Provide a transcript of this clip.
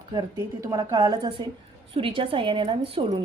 करते ते तुम्हाला कळालंच असेल. सुरीच्या साह्याने ना मी सोलून.